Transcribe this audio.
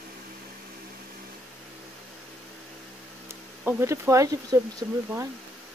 Oh, what the price of some one?